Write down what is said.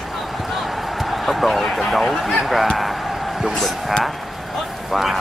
Tốc độ trận đấu diễn ra trung bình khá và.